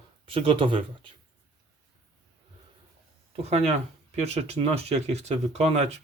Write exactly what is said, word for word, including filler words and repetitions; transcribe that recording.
przygotowywać. Tu Hania pierwsze czynności, jakie chce wykonać.